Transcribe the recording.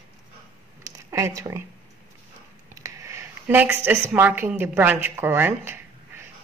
I3. Next is marking the branch current.